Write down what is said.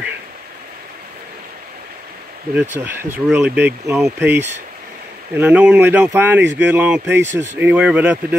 But it's a really big long piece. And I normally don't find these good long pieces anywhere but up at